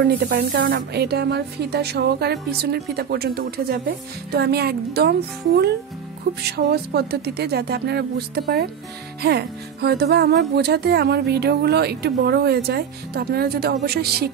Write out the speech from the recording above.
নিতে পারেন, কারণ এটা আমার ফিতা সহকারে পিছনের ফিতা পর্যন্ত উঠে যাবে। তো আমি একদম ফুল খুব সহজ পদ্ধতিতে, যাতে আপনারা বুঝতে পারেন। হ্যাঁ, হয়তোবা আমার বোঝাতে আমার ভিডিওগুলো একটু বড় হয়ে যায়, তো আপনারা যদি অবশ্যই।